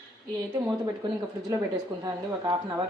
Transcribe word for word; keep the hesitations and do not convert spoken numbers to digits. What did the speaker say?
ఇవి అయితే మూత పెట్టుకొని ఇంకా ఫ్రిడ్జ్లో పెట్టేసుకుంటానండి ఒక half an hour.